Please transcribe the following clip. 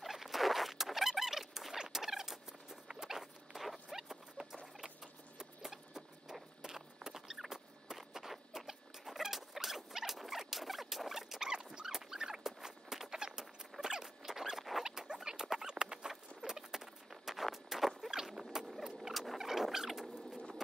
(no speech)